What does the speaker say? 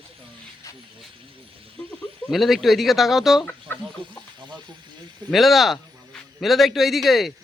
মেলেদা একটু এইদিকে তাকাও তো। মেলেদা, মেলেদা একটু এইদিকে।